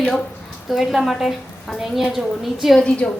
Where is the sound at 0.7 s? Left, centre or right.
Centre.